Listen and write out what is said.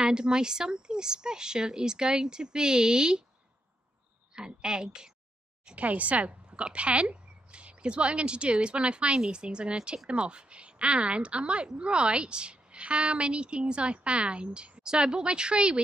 And my something special is going to be an egg. Okay, so I've got a pen, because what I'm going to do is when I find these things, I'm going to tick them off, and I might write how many things I found. So I brought my tray with.